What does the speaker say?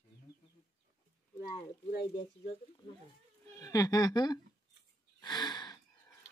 पुराइदिएपछि।